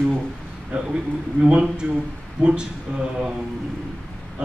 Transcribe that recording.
We want to put.